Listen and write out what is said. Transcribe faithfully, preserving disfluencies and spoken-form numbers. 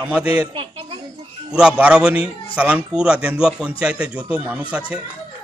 আমাদের পুরা বারাবনি, সালানপুর আর দেন্দুয়া পঞ্চায়েতে যত মানুষ আছে।